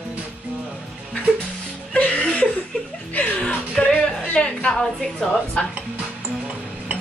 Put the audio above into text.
Go look at our TikToks.